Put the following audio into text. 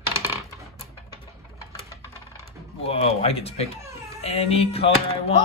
Whoa, I get to pick any color I want.